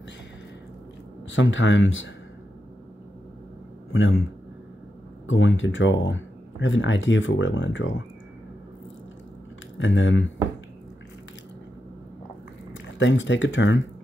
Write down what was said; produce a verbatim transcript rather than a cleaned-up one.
Sometimes when I'm going to draw, I have an idea for what I want to draw. And then things take a turn.